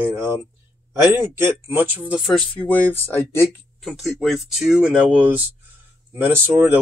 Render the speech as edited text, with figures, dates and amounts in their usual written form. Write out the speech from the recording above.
I didn't get much of the first few waves. I did complete wave 2, and that was Menasor. That